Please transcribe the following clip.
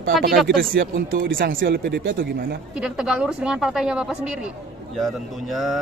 Apakah kita siap untuk disanksi oleh PDIP atau gimana? Tidak tegak lurus dengan partainya Bapak sendiri? Ya tentunya.